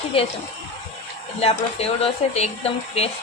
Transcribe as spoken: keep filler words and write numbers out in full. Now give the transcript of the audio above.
દેશું એટલે આપણો સેવડો છે તે એકદમ ફ્રેશ.